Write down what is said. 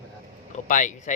Upai.